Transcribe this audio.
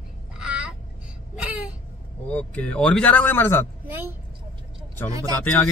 Okay, और भी जा रहा है कोई हमारे साथ? नहीं। चलो बताते हैं आगे।